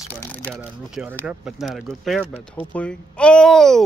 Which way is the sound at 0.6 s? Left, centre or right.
Centre.